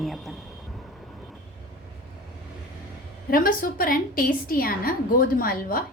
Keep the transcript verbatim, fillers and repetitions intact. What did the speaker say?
ரொம்ப super and டேஸ்டியான கோதுமை அல்வா.